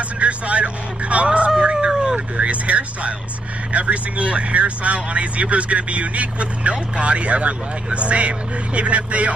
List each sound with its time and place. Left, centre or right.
0.2 s vehicle: right
1.6 s a sound: right
2.1 s speech: right